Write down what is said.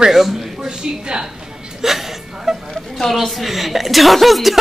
Room. We're chiced up. Total swimming. Total.